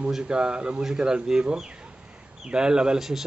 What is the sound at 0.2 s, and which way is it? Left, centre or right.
A man's voice, centre.